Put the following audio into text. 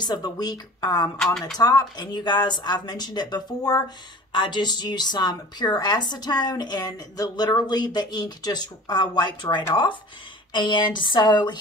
Of the week on the top. And you guys, I've mentioned it before. I just used some pure acetone and literally the ink just wiped right off. And so